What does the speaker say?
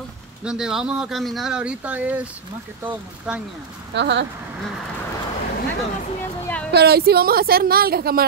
Donde vamos a caminar ahorita es más que todo montaña. Ajá. Pero ahí sí vamos a hacer nalgas, camarada.